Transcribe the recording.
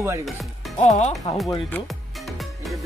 বাৰী কৈছে। অ, শাহু বোৱাৰীটো। এইটো।